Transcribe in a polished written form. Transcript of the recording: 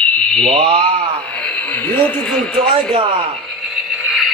Wow, beautiful toy car.